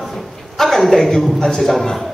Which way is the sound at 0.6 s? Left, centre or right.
Centre.